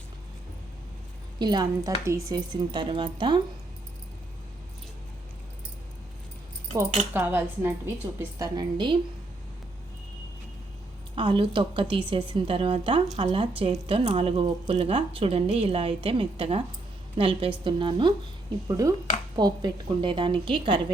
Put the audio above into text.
ఇలా అంతా తీసేసిన తర్వాత పోపుకు కావాల్సినటివి చూపిస్తానండి. ఆలు తొక్క తీసేసిన తర్వాత అలా చేత్తో 4 ఒప్పులుగా చూడండి, ఇలా అయితే మెత్తగా నలిపేస్తున్నాను. ఇప్పుడు పోపు పెట్టుకునేదానికి.